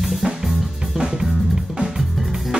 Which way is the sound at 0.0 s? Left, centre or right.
Centre.